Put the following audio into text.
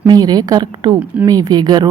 మీరే కరెక్టు. మీ ఫిగరు.